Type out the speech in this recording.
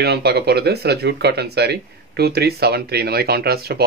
நம்ம பார்க்க போகிறது சில jute cotton saree 2373. இந்த மாதிரி கான்ட்ராஸ்ட்.